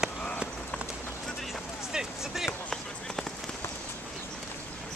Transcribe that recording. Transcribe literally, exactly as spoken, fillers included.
Смотри, смотри, смотри.